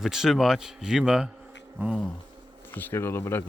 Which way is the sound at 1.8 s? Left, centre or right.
Right.